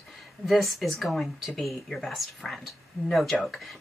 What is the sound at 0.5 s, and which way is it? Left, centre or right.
A woman's voice, centre.